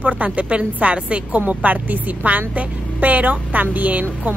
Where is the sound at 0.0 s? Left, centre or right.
Right.